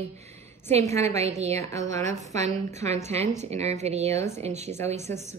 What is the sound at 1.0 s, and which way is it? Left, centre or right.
Speech, centre.